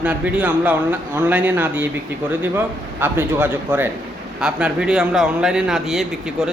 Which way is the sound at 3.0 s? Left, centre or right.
Centre.